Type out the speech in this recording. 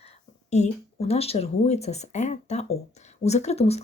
І у нас чергується з Е та О. У закритому